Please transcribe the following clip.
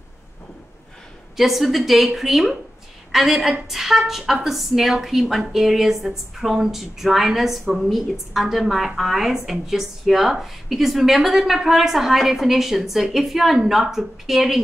Just with the day cream, and then a touch of the snail cream on areas that's prone to dryness. For me, it's under my eyes and just here, because remember that my products are high definition. So if you are not repairing